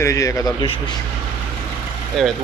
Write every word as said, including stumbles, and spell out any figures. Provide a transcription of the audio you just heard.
Dereceye kadar düşmüş. Evet.